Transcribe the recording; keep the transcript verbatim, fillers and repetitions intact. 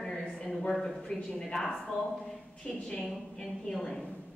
In the work of preaching the gospel, teaching, and healing.